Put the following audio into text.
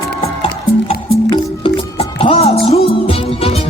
박수.